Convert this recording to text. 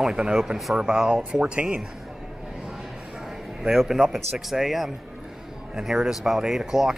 Only been open for about 14. They opened up at 6 a.m. and here it is about 8 o'clock.